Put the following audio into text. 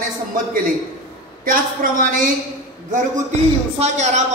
संमत केले. त्याचप्रमाणे घरगुती हिंसाचारा.